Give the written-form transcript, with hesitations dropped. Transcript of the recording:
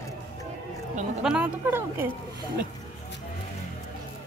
बनाओ तो खड़े होके।